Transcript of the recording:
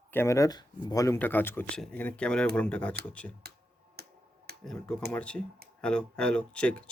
ক্যামেরার ভলিউমটা কাজ করছে, এখানে ক্যামেরার ভলিউমটা কাজ করছে। টোকা মারছি, hello hello check.